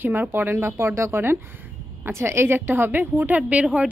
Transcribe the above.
খিমার পরেন বা পর্দা করেন। আচ্ছা, এই যে একটা হবে হুটহাট বের হওয়ার।